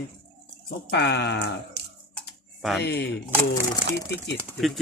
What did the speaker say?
นกป่า ป่า ที่อยู่ที่พิจิตร พิ